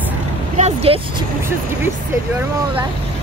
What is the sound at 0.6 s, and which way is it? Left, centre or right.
Speech, right.